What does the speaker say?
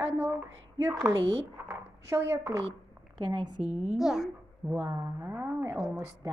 Ano, your plate? Show your plate. Can I see? Yeah. Wow, I almost done.